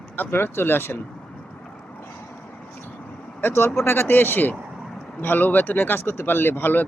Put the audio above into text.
আপনারা চলে আসেন। এত অল্প টাকাতে এসে ভালো বেতনে কাজ করতে পারলে ভালো।